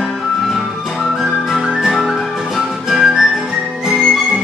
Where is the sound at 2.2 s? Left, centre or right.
Centre.